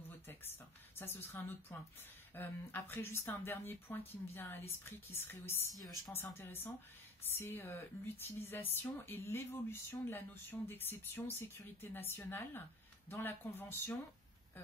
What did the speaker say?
Nouveau texte. Ça, ce serait un autre point. Après, juste un dernier point qui me vient à l'esprit, qui serait aussi, je pense, intéressant, c'est l'utilisation et l'évolution de la notion d'exception sécurité nationale dans la Convention.